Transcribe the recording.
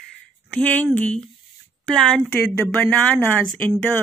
Thiengi planted the bananas in dirt.